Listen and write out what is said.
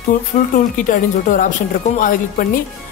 Full tool kit அப்படின்னு சொல்லிட்டு ஒரு ஆப்ஷன் இருக்கும். அதை கிளிக் பண்ணி